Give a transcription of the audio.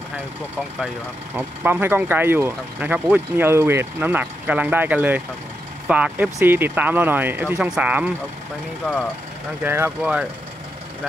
ให้พวกกองไกลอยู่ครับ อ๋อปั๊มให้ก้องไกลอยู่นะครับโอ้ยนี่เออเวทน้ำหนักกำลังได้กันเลย ครับผม ฝาก FC ติดตามเราหน่อย FC ช่อง 3 ครับไปนี้ก็ตั้งใจครับว่า